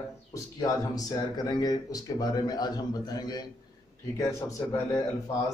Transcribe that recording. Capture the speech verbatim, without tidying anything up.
उसकी आज हम सैर करेंगे, उसके बारे में आज हम बताएंगे। ठीक है, सबसे पहले अल्फाज।